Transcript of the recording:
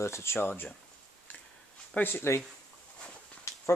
Charger. Basically, from